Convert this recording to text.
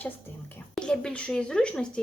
Частинки. Для більшої зручності.